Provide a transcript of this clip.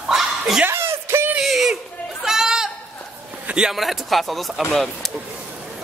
Yes, Katie! What's up? Yeah, I'm gonna head to class. I'm gonna.